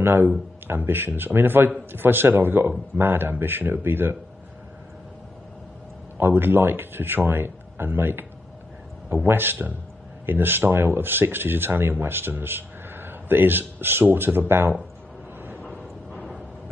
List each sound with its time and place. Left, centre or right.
0.0 s speech: right
6.1 s speech: right
15.6 s a sound: left